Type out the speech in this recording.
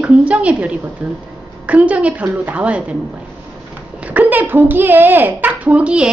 긍정의 별이거든. 긍정의 별로 나와야 되는 거예요. 근데 보기에, 딱 보기에.